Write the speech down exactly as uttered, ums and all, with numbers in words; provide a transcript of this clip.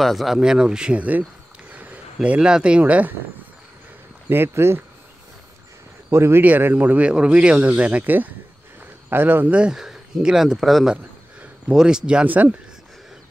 அருமையான ஒரு விஷயம் இது. இல்லை, எல்லாத்தையும் விட நேற்று ஒரு வீடியோ, ரெண்டு மூணு ஒரு வீடியோ வந்திருந்தது எனக்கு. அதில் வந்து இங்கிலாந்து பிரதமர் போரிஸ் ஜான்சன்.